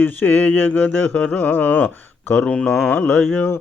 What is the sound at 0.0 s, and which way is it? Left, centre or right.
Mantra, left.